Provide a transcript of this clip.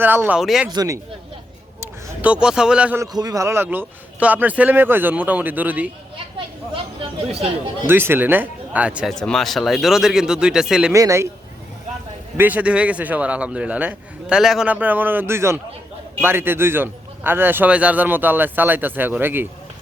আল্লাহ উনি একজনই। তো কথা বলে আসলে খুবই ভালো লাগলো। তো আপনার ছেলে মেয়ে কয়জন মোটামুটি দরদি? দুই ছেলে না? আচ্ছা আচ্ছা, মাশাআল্লাহ। এই দরদের কিন্তু দুইটা ছেলে, মেয়ে নাই, বিয়ে শাদী হয়ে গেছে সবার আলহামদুলিল্লাহ না? তাহলে এখন আপনারা মনে করেন দুইজন বাড়িতে দুইজন, আর সবাই যার যার মতো আল্লাহ চালাইতেছে এখন নাকি?